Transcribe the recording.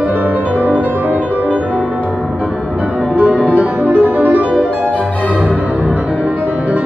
(no speech)